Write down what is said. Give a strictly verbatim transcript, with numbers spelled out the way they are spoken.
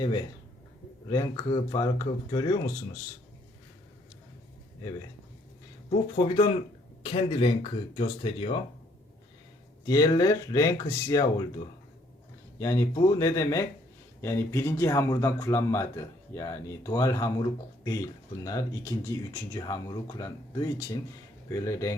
Evet. Renk farkı görüyor musunuz? Evet. Bu povidon kendi renki gösteriyor. Diğerler renk siyah oldu. Yani bu ne demek? Yani birinci hamurdan kullanmadı. Yani doğal hamuru değil. Bunlar ikinci, üçüncü hamuru kullandığı için böyle renk.